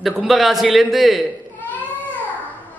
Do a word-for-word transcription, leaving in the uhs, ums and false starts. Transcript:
இந்த கும்பராசியிலேருந்து.